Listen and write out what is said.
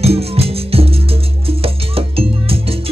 (no speech)